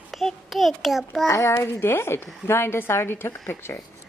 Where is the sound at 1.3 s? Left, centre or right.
Left.